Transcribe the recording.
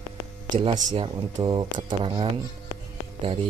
Jelas ya untuk keterangan dari.